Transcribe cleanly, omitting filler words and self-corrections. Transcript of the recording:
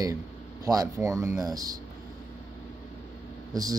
Platform in this. This is